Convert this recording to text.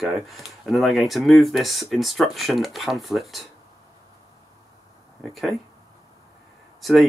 Go. And then I'm going to move this instruction pamphlet. Okay. So there